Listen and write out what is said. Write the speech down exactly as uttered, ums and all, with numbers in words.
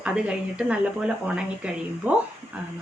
അത് കഴിഞ്ഞിട്ട് നല്ലപോലെ ഉണങ്ങിക്കഴിയുമ്പോൾ.